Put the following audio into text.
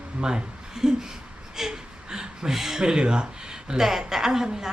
ไม่ ไม่เหลือนั่นแหละ แต่อัลฮัมดุลิลละ